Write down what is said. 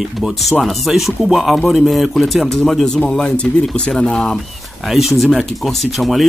Botswana. Sasa ishu kubwa ambayo nimekuletea mtazamaji wa Zuma Online TV ni kuhusiana na ishu nzima ya kikosi cha mwalimu.